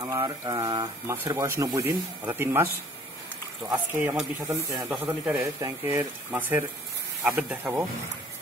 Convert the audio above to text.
আমার মাছের বয়স 90 দিন, অর্থাৎ 3 মাস। তো আজকে আমার 10,000 লিটারের ট্যাঙ্কের মাছের আপডেট দেখাবো।